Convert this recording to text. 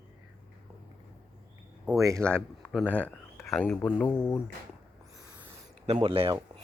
โอ้ยหลายนู่นนะฮะถังอยู่บนนู่น น้ำหมดแล้ว